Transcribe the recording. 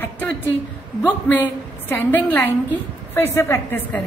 Activity book में standing line की फिर से प्रैक्टिस करें।